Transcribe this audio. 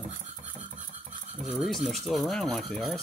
There's a reason they're still around like they are.